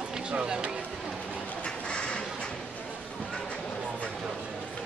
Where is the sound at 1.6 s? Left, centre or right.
Left.